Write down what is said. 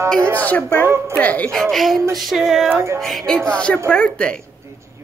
It's your birthday. Hey, Michelle, it's your birthday.